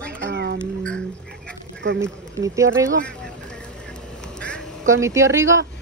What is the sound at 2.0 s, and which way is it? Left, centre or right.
Speech, centre.